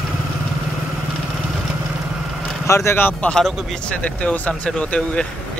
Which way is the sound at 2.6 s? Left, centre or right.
Left.